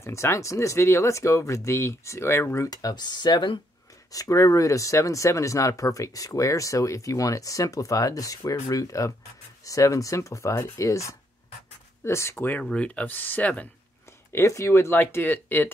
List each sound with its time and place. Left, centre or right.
0.0 s speech: left
2.7 s speech: left
4.1 s speech: left
12.6 s speech: centre
14.3 s speech: left